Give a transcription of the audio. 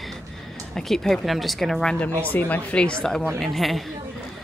I keep hoping I'm just going to randomly see my fleece that I want in here.